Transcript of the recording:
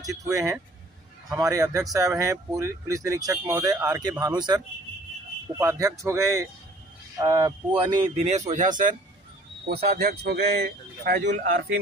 हुए हैं। हमारे अध्यक्ष साहब हैं पुलिस निरीक्षक महोदय RK Bhanu sir, उपाध्यक्ष हो गए पुअनी दिनेश ओझा सर, कोषाध्यक्ष हो गए फैजुल आरफिन।